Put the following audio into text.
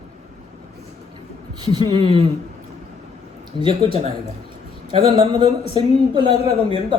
ನಿಜಕ್ಕೂ ಚೆನ್ನಾಗಿದೆ. ಅದು ನಮ್ಮದು ಸಿಂಪಲ್ ಆದರೆ ಅದೊಂದು ಎಂಥ.